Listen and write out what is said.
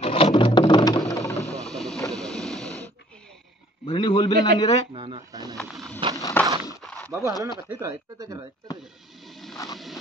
भरणी whole bill ना रे. ना ना, काय नाही बाबू, हलव नका, थेट राहा, एकटं जागी राहा, एकटं जागी राहा.